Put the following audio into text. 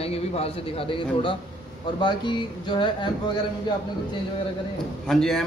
भी बाहर से दिखा देंगे थोड़ा। और बाकी जो है एम्प वगैरह में भी आपने कुछ चेंज वगैरह करे हैं? हाँ जी।